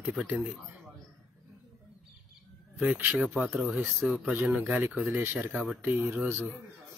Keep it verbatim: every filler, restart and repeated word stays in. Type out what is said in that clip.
పట్టింది. ప్రేక్షక పాత్ర వహిస్తూ ప్రజలను గాలికి వదిలేశారు కాబట్టి ఈరోజు.